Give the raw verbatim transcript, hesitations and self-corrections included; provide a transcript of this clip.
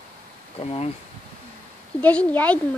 Come on. He doesn't like.